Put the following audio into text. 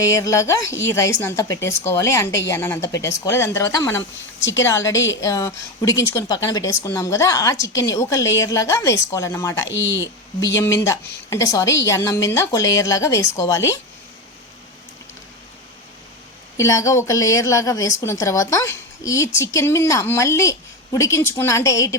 Layer లాగా ఈ రైస్ని అంతా పెట్టేసుకోవాలి, అంటే ఈ అన్నాన్ని అంతా పెట్టేసుకోవాలి. దాని తర్వాత మనం చికెన్ ఆల్రెడీ ఉడికించుకొని పక్కన పెట్టేసుకున్నాం కదా, ఆ చికెన్ని ఒక లేయర్ లాగా వేసుకోవాలన్నమాట. ఈ బియ్యం మీద, అంటే సారీ, ఈ అన్నం మీద ఒక లేయర్ లాగా వేసుకోవాలి. ఇలాగా ఒక లేయర్ లాగా వేసుకున్న తర్వాత ఈ చికెన్ మీద మళ్ళీ ఉడికించుకున్న, అంటే 80